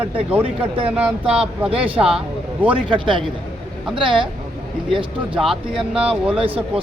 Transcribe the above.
ಗೌರಿಕಟ್ಟೆ ಅನ್ನೋಂಥ ಪ್ರದೇಶ ಗೋರಿಕಟ್ಟೆ ಆಗಿದೆ. ಅಂದರೆ ಇಲ್ಲಿ ಎಷ್ಟು ಜಾತಿಯನ್ನು ಓಲೈಸೋಕ್ಕೋಸ್ಕರ.